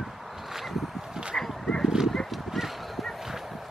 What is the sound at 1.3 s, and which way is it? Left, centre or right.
Dog, left.